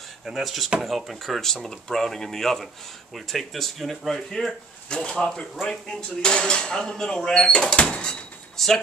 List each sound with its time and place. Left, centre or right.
0.2 s speech: centre
4.8 s speech: centre
7.6 s door: centre